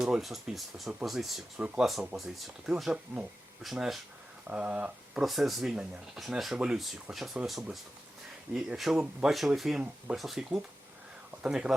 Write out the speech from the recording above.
Роль в суспільстві, свою позицію, свою класову позицію, то ти вже, ну, починаєш процес звільнення, починаєш революцію, хоча б свою особисту. І якщо ви бачили фільм "Бойцовский клуб", там якраз.